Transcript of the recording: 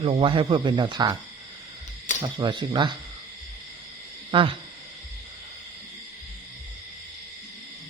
ลงไว้ให้เพื่อเป็นแนวทาง ครับสมาชิกนะ อ่ะ